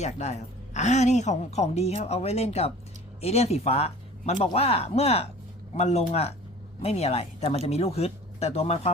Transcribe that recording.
อยากได้ครับ นี่ของดีครับ เอาไว้เล่นกับเอเลี่ยนสีฟ้า มันบอกว่าเมื่อมันลงอ่ะ ไม่มีอะไร แต่มันจะมีลูกฮึด แต่ตัวมันความ